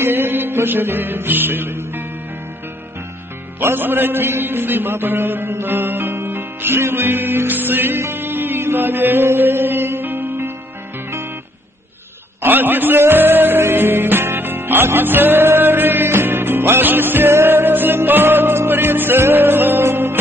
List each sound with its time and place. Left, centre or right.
0.0 s music: right
3.5 s a man's voice: right
8.0 s music: right
12.4 s music: right